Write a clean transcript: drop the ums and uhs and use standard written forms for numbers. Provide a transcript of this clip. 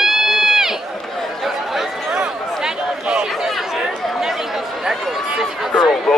Girls.